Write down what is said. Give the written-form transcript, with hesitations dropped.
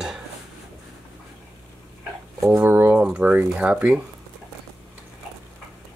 Overall, I'm very happy.